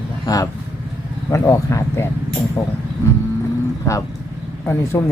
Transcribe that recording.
ครับ มันออก58ตรง อืมครับ ๆอันนี้ซุ่ม